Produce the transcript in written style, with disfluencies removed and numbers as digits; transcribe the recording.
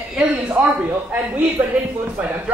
Aliens are real, and we've been influenced by them.